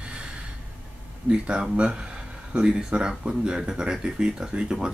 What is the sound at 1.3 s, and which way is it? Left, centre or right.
Speech, right.